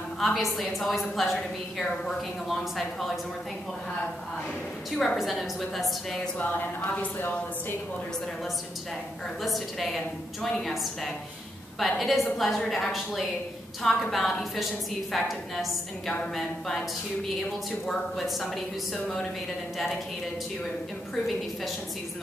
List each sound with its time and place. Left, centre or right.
0.2 s a woman's voice: centre
5.1 s a woman's voice: centre
6.3 s speech: left
9.4 s a woman's voice: centre